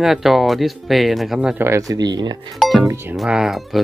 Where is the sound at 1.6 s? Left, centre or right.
Right.